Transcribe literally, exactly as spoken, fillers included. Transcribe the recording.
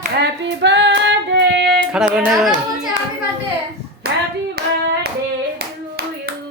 Happy birthday. খারাপ করে। Happy birthday. Happy birthday to you.